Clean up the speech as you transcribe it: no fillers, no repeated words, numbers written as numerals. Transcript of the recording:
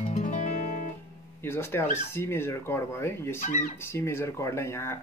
यो जस्तै अब C major chord भयो, यो सी मेजर कर्डलाई यहाँ।